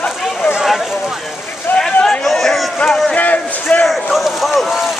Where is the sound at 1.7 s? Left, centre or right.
Left.